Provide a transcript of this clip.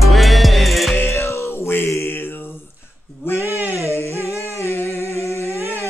Well.